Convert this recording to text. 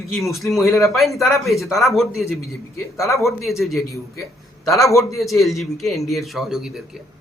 কি মুসলিম মহিলারা পায়নি? তারা পেয়েছে, তারা ভোট দিয়েছে বিজেপিকে, তারা ভোট দিয়েছে জেডিইউকে, তারা ভোট দিয়েছে এলজিপিকে, এনডিএর সহযোগীদেরকে।